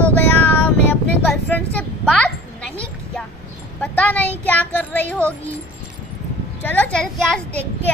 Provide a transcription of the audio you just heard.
हो गया मैं अपने गर्लफ्रेंड से बात नहीं किया, पता नहीं क्या कर रही होगी। चलो चल के आज देख के।